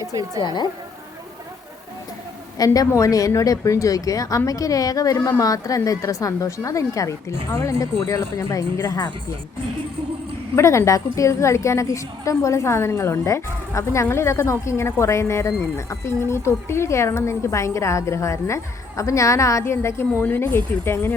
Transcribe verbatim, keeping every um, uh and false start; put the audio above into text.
ചേച്ചിയാണ്. എന്റെ മോനെ എന്നോട് എപ്പോഴും ചോദിക്കുക, അമ്മയ്ക്ക് രേഖ വരുമ്പോൾ മാത്രം എന്താ ഇത്ര സന്തോഷം? അതെനിക്കറിയത്തില്ല. അവൾ എന്റെ കൂടെയുള്ളപ്പോൾ ഞാൻ ഭയങ്കര ഹാപ്പിയാണ്. ഇവിടെ കണ്ട കുട്ടികൾക്ക് കളിക്കാനൊക്കെ ഇഷ്ടം പോലെ സാധനങ്ങളുണ്ട്. അപ്പം ഞങ്ങളിതൊക്കെ നോക്കി ഇങ്ങനെ കുറേ നേരം നിന്ന്. അപ്പം ഇങ്ങനെ ഈ തൊട്ടിയിൽ കയറണം എന്ന് എനിക്ക് ഭയങ്കര ആഗ്രഹമായിരുന്നു. അപ്പം ഞാൻ ആദ്യം എന്താക്കി, മോനുവിനെ കയറ്റി വിട്ടു. എങ്ങനെ.